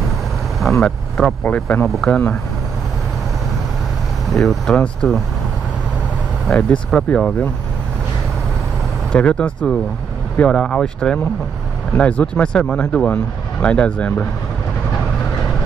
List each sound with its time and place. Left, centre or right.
0.6 s speech: centre
1.4 s speech: centre
4.3 s speech: centre
6.4 s speech: centre
9.1 s speech: centre